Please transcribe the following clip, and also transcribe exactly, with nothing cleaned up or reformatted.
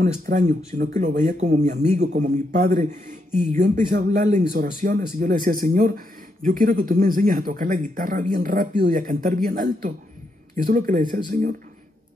Un extraño, sino que lo veía como mi amigo, como mi padre. Y yo empecé a hablarle en mis oraciones y yo le decía: Señor, yo quiero que tú me enseñes a tocar la guitarra bien rápido y a cantar bien alto. Y eso es lo que le decía al Señor.